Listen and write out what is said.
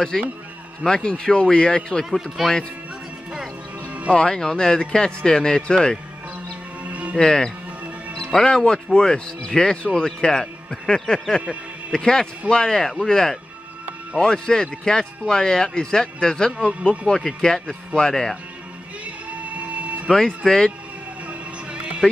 It's making sure we actually put the plants. Look at the cat. Oh, hang on there, the cat's down there too. Yeah. I don't know what's worse, Jess or the cat. The cat's flat out, look at that. I said the cat's flat out. Does that not look like a cat that's flat out? It's been fed.